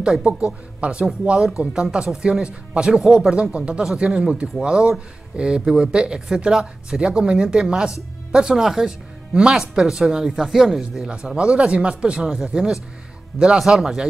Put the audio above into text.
Hay poco para ser un jugador con tantas opciones, para ser un juego, perdón, con tantas opciones multijugador, PvP, etcétera. Sería conveniente más personajes, más personalizaciones de las armaduras y más personalizaciones de las armas. Y ahí